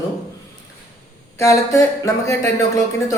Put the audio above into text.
കാലത്ത് നമുക്ക് 10 o'clock.